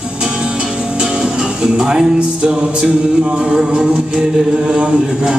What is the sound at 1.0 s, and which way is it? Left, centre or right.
Music, centre.